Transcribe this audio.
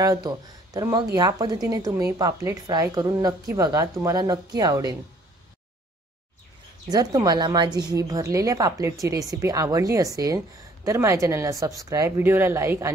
होतो. तर मग ह्या पद्धतीने तुम्ही पापलेट फ्राय करून नक्की बघा, तुम्हाला नक्की आवडेल. जर तुम्हाला माझी ही भरलेल्या पापलेटची रेसिपी आवडली असेल तर माझ्या चॅनलला सबस्क्राईब, व्हिडिओला लाईक आणि